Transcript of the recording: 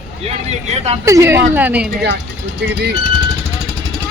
Gate అంత చూడలా నేను. కొద్దిగా.